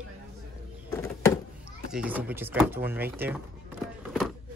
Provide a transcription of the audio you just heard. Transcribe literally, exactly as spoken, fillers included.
So you can simply just grab the one right there.